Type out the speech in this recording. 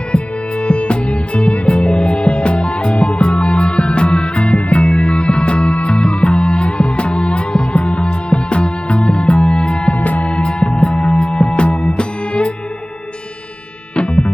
(no speech)